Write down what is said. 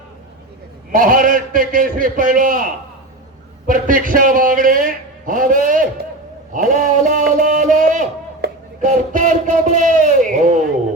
महाराष्ट्र केसरी पैलवान प्रतीक्षा बागडे. हा रे, आला आला आला आला, करतार कांबळे. हो.